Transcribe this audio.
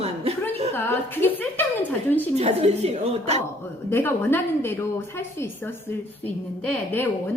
그러니까 그게 쓸데없는 자존심이지. 자존심. 딱. 내가 원하는 대로 살 수 있었을 수 있는데 내